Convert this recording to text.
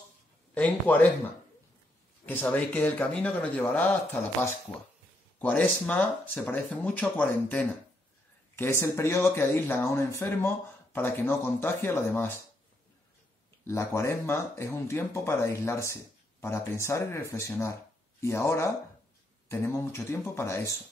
En Cuaresma, que sabéis que es el camino que nos llevará hasta la Pascua. Cuaresma se parece mucho a cuarentena, que es el periodo que aíslan a un enfermo para que no contagie a los demás. La Cuaresma es un tiempo para aislarse, para pensar y reflexionar. Y ahora tenemos mucho tiempo para eso.